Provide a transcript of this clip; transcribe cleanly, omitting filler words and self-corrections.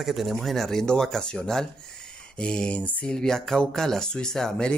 Que tenemos en arriendo vacacional en Silvia, Cauca, la Suiza de América.